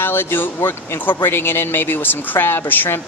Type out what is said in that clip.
Salad, incorporating it in maybe with some crab or shrimp.